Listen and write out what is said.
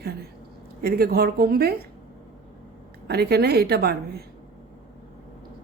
এখানে এদিকে ঘর কমবে আর এখানে এটা বাড়বে।